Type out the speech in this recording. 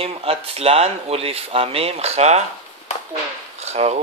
עצלן ולפעמים חרוץ.